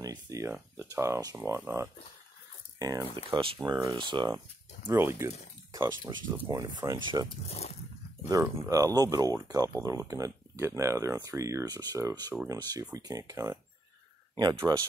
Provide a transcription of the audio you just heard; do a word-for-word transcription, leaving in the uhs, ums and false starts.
The, uh, the tiles and whatnot. And the customer is uh, really good customers to the point of friendship. They're a little bit older couple. They're looking at getting out of there in three years or so. So we're gonna see if we can't kinda, you know, dress